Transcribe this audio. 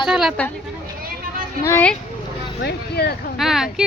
झाला आता नाही. हा.